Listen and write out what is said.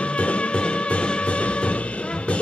(no speech)